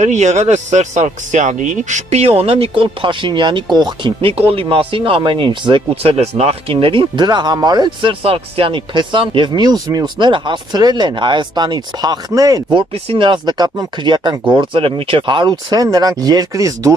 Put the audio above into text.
Եղել ես Սերժ Սարգսյանի շպիոնը Նիկոլ Փաշինյանի կողքին։ Նիկոլի մասին ամեն ինչ զեկուցել ես նախկիններին, դրա համար էլ Սերժ Սարգսյանի փեսան եւ մյուսները հասցրել են Հայաստանից փախնել, որպեսզի նրանց նկատմամբ քրեական գործերը մինչեւ հարուցեն, նրանք երկրից դուրս։